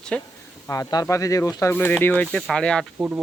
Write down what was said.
আর তার পাশে যে রোস্টারগুলো রেডি হয়েছে 8.5 ফুট।